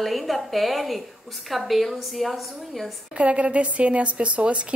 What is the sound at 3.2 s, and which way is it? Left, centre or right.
A woman's voice, right.